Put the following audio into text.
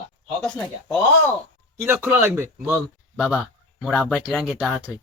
Hawkers না কে? ও কি lock খোলা লাগবে বল। বাবা, মোর আব্বাই ট্রাঙ্কে টাহা থই।